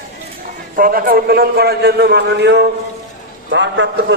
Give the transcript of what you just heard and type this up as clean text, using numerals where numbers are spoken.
পতাকা উত্তোলন করার জন্য মাননীয় ভারপ্রাপ্ত।